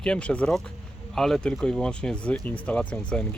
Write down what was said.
Przez rok, ale tylko i wyłącznie z instalacją CNG.